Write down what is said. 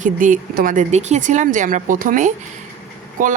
তোমাদের দেখিয়েছিলাম যে আমরা প্রথমে কলা।